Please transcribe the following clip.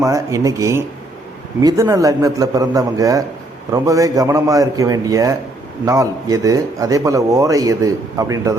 இன்னைக்கு மிதுன லக்னத்தில் பிறந்தவங்க ரொம்பவே கவனமாக இருக்க வேண்டிய நாள் எது, அதே போல் ஓரை எது அப்படின்றத.